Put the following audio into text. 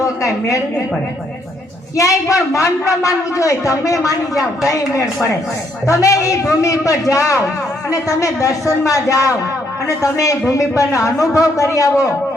કઈ મેળ નહીં પડે. ક્યાંય પણ મન ન માનવું જોઈએ, તમે માની જાઓ કઈ મેળ પડે. તમે એ ભૂમિ પર જાઓ અને તમે દર્શનમાં જાઓ અને તમે એ ભૂમિ પરનો અનુભવ કરી આવો.